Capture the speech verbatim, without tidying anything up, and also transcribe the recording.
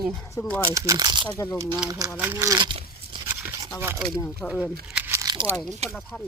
นี่ซุ่มอ้อยกินก็จะลงง่ายเพราะว่าเราง่าย เพราะว่าเอิญอย่างเขาเอิญ อ้อยมันคนละพัน